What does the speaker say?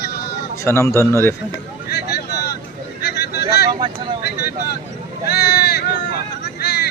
স্বনামধন্য রেফারি।